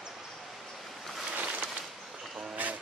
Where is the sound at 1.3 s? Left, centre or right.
Right.